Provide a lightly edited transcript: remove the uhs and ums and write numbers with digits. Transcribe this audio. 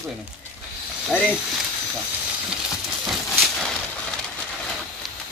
ആര്?